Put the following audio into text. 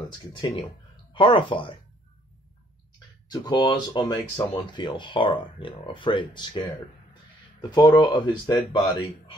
Let's continue. Horrify. To cause or make someone feel horror, afraid, scared. The photo of his dead body.